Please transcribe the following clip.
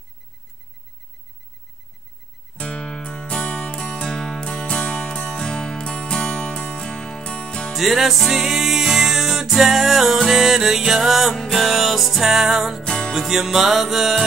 Did I see you down in a young girl's town with your mother?